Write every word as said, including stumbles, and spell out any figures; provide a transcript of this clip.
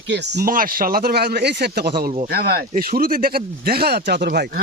Case. মাশাআল্লাহ। আতর ভাই, আমরা এই সাইডটা কথা বলবো। হ্যাঁ ভাই। এই শুরুতে দেখা দেখা যাচ্ছে আতর ভাই।